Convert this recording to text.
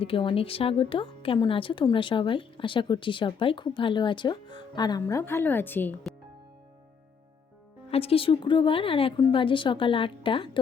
অনেক স্বাগত। কেমন আছো তোমরা সবাই? আশা করছি সবাই খুব ভালো আছো আর আমরা ভালো আছি। আজকে শুক্রবার আর এখন বাজে সকাল 8টা। তো